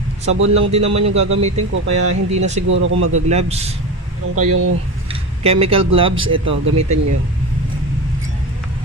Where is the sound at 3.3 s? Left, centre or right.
Centre.